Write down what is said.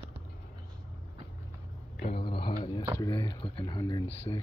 Got a little hot yesterday, looking 106.